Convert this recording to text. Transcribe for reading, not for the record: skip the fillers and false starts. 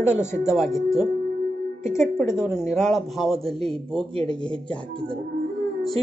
ಹೊರಡಲು ಸಿದ್ಧವಾಗಿತ್ತು. ಟಿಕೆಟ್ ಪಡೆದವರು ನಿರಾಳ ಭಾವದಲ್ಲಿ ಬೋಗಿಯೆಡೆಗೆ ಹೆಜ್ಜೆ ಹಾಕಿದರು.